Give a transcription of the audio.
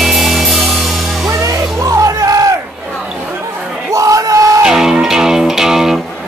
We need water! Water!